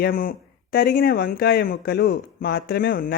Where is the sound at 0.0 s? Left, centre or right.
Left.